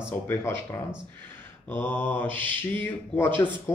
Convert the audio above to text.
Sau PH trans. Și cu acest scop